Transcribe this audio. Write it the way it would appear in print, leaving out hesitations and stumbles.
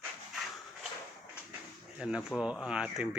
Yan na po ang ating.